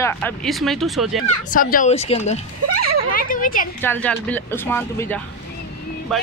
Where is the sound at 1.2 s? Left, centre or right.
Left.